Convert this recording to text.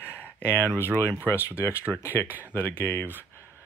and was really impressed with the extra kick that it gave.